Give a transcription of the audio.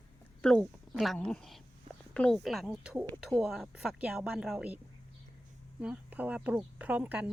ปลูกหลังถั่วฝักยาวบ้านเราอีก เนาะเพราะว่าปลูกพร้อมกัน